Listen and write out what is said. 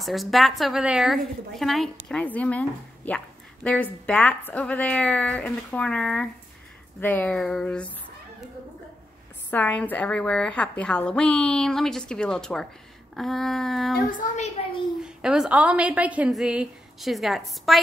There's bats over there. Can I zoom in? Yeah. There's bats over there in the corner. There's signs everywhere. Happy Halloween. Let me just give you a little tour. It was all made by me. It was all made by Kinzey. She's got